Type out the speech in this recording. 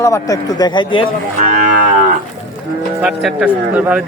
বাটটা একটু দেখাই দিয়ে। বাচ্চাটা সুন্দরভাবে।